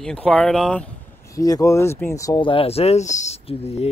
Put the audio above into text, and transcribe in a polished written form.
You inquired on. Vehicle is being sold as is due to the